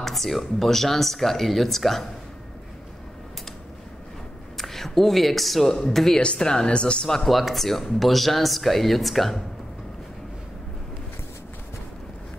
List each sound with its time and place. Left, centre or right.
0.0 s speech: centre
4.6 s speech: centre
6.1 s speech: left
7.1 s speech: centre